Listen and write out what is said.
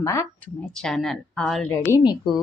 Back to my channel. Already మీకు